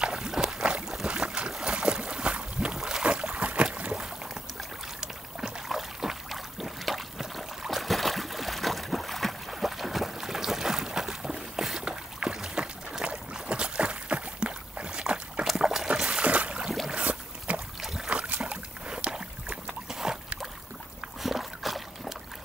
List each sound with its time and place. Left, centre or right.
0.0 s a sound: centre
1.0 s boat: centre
5.0 s boat: centre
17.7 s boat: centre
18.1 s boat: right; by 22.1 s centre